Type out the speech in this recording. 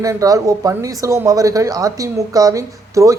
ஏனென்றால் ஓ பன்னீர்செல்வம் அவர்கள் அதிமுகவின் துரோகி.